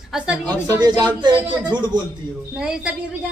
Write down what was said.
और सब ये भी सब ये जानते हैं तुम झूठ बोलती हो। नहीं, सब ये भी।